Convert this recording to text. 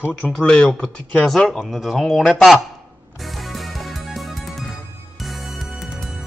준 플레이오프 티켓을 얻는 데 성공을 했다.